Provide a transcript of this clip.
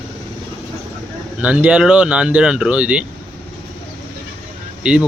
నంద్యాలలో నాందేడ్ అంటారు ఇది. ఇది.